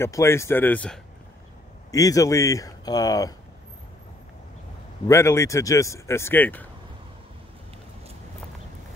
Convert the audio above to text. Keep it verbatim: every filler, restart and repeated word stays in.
A place that is easily, uh, readily to just escape.